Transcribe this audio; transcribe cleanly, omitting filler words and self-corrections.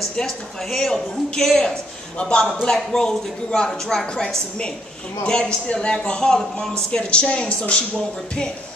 Destined for hell, but who cares about a black rose that grew out of dry crack cement? Daddy's still alcoholic, mama's scared of change, so she won't repent.